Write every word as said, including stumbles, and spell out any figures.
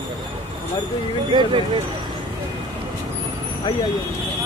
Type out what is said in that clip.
हमारी तो इवेंट ही चल रहा है। आइए आइए।